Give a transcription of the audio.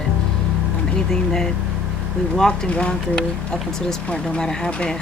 Anything that we walked and gone through up until this point, no matter how bad,